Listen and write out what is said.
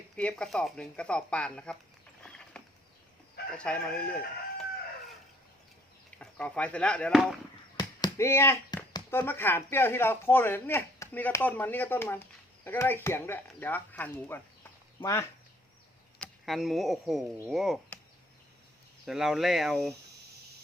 พีเอฟกระสอบหนึ่งกระสอบป่านนะครับ ก็ใช้มาเรื่อยๆ อ่ะก่อไฟเสร็จแล้วเดี๋ยวเรา นี่ไงต้นมะขามเปรี้ยวที่เราโค่นเลยเนี่ยนี่ก็ต้นมันนี่ก็ต้นมัน แล้วก็ได้เขียงด้วย เดี๋ยวหั่นหมูก่อน มา หั่นหมูโอ้โห เดี๋ยวเราแล่เอา